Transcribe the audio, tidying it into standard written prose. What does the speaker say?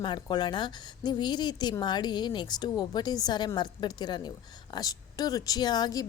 ಮಾಡ್ಕೊಳ್ಳೋಣ. ನೀವು ಈ ರೀತಿ ಮಾಡಿ ನೆಕ್ಸ್ಟು ಒಬ್ಬಟ್ಟಿನ ಸಾರೇ ಮರ್ತು ಬಿಡ್ತೀರ ನೀವು, ಅಷ್ಟು ರುಚಿಯಾಗಿ.